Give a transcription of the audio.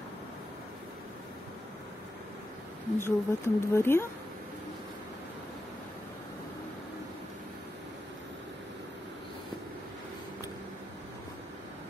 Он жил в этом дворе.